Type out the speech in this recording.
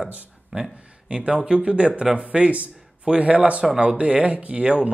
Né? Então, aqui o que o Detran fez foi relacionar o DR, que é o